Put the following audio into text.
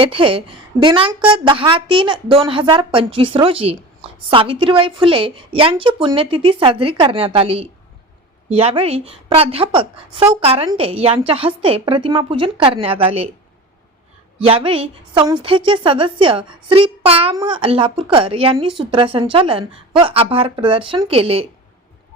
येथे दिनांक 10/3/2025 रोजी सावित्रीबाई फुले यांची पुण्यतिथी साजरी करण्यात आली. यावेळी प्राध्यापक सौ कारंडे यांच्या हस्ते प्रतिमापूजन करण्यात आले. यावेळी संस्थेचे सदस्य श्री पाम अल्लापूरकर यांनी सूत्रसंचालन व आभार प्रदर्शन केले.